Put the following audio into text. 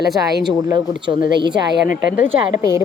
ചായയും ചൂടുള്ളത് കുടിച്ചു വന്നത്. ഈ ചായയാണ് കേട്ടോ. എന്താ ചായയുടെ പേര്?